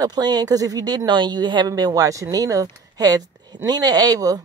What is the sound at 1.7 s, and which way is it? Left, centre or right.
Speech, right.